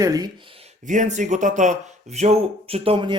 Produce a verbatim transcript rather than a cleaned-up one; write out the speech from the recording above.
Więc jego tata wziął przytomnie.